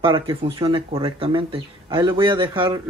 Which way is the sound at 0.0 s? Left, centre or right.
Centre.